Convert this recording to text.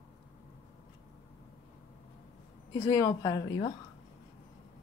Y subimos para arriba.